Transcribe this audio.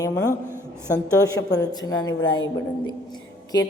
సంతోషపరచునని వ్రాయబడింది.